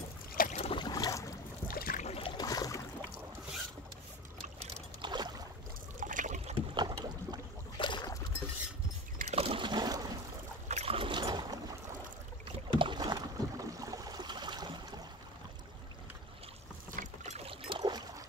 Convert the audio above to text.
(no speech)